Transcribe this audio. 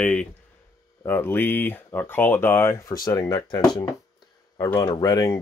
A Lee collet die for setting neck tension. I run a Redding